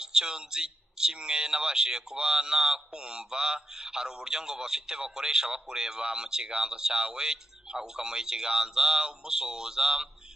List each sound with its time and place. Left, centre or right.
0.0 s speech: centre